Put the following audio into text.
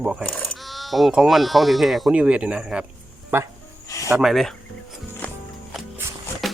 บอกให้ ของมันของแท้ๆคนนิเวศนี่นะครับไป ตัดใหม่เลย